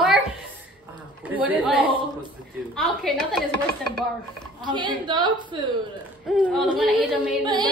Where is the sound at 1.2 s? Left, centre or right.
Centre.